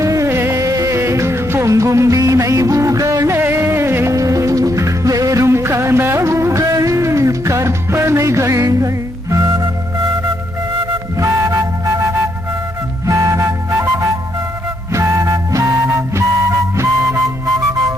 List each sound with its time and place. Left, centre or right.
0.0 s music: right
4.1 s music: right
9.3 s organ: right
11.2 s music: right